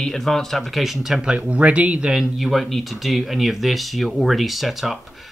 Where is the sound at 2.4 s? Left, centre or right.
Centre.